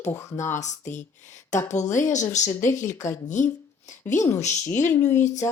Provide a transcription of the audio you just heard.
Пухнастий. Та, полежавши декілька днів, він ущільнюється.